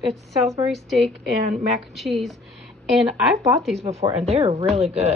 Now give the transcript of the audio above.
It's Salisbury steak and mac and cheese. And I've bought these before, and they're really good.